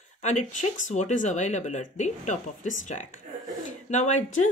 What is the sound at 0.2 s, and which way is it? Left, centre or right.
A woman's voice, left.